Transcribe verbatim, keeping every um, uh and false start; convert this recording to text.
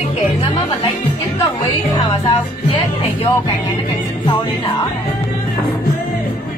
Tiết kiệm lắm á, mình lấy chín con miếng mà, mà sao chế cái này vô càng ngày nó càng sinh sôi nảy nở.